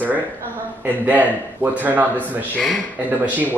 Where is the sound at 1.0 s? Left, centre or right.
Right.